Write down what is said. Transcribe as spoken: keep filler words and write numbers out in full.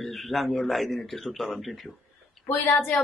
साँगुहरू लगाइदिने त्यस्तो चलन चाहिँ थियो। पहिला चाहिँ।